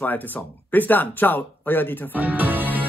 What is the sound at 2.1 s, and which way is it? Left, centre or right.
Music, right.